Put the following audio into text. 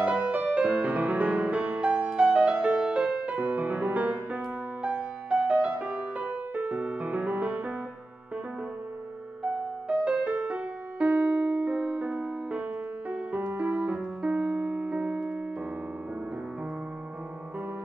(no speech)